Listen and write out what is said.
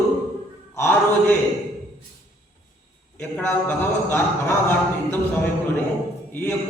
ఆ రోజే ఎక్కడ మహాభారత యుద్ధం సమయంలోనే ఈ యొక్క.